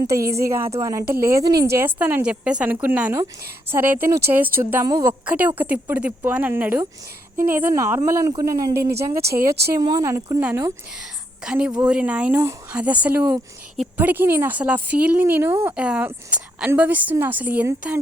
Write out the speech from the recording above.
అంత ఈజీ కాదు అని అంటే, లేదు నేను చేస్తానని చెప్పేసి అనుకున్నాను. సరే అయితే నువ్వు చేసి చూద్దాము, ఒక్కటే ఒక తిప్పుడు తిప్పు అని అన్నాడు. నేను ఏదో నార్మల్ అనుకున్నానండి, నిజంగా చేయొచ్చేమో అని అనుకున్నాను. కానీ ఓరి నాయనో, అది అసలు ఇప్పటికీ నేను అసలు ఆ ఫీల్ని నేను అనుభవిస్తున్నా. అసలు ఎంత.